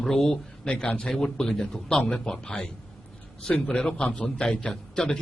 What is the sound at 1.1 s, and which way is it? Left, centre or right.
Speech, centre.